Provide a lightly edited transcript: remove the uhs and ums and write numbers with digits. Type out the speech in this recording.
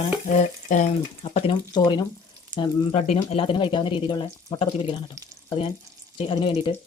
അപ്പത്തിനും ചോറിനും ബ്രെഡിനും എല്ലാത്തിനും കഴിക്കാവുന്ന രീതിയിലുള്ള മുട്ട കൊത്തി പൊരിക്കലാണ് കേട്ടോ. അത് ഞാൻ അതിന് വേണ്ടിയിട്ട്.